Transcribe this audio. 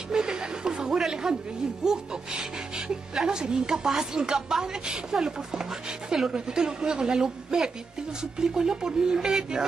Vete, Lalo, por favor, Alejandro, es injusto. Lalo sería incapaz, incapaz de... Lalo, por favor, te lo ruego, Lalo, vete, te lo suplico, hazlo por mí, vete.